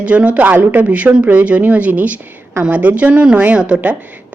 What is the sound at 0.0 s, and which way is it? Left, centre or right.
A woman's voice, centre.